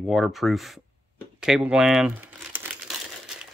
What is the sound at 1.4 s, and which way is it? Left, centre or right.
Crumpling, centre.